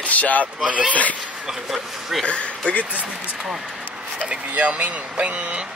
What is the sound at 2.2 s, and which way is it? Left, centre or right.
Speech, left.